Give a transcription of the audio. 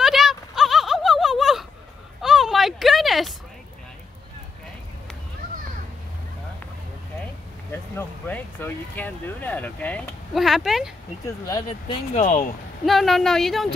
Go down. Oh, oh, oh, whoa, whoa, whoa. Oh my goodness. Okay? There's no brake, so you can't do that, okay? What happened? You just let the thing go. No, no, no, you don't.